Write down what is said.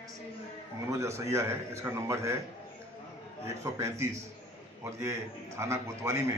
मनोज असैया है, इसका नंबर है 135 और ये थाना कोतवाली में।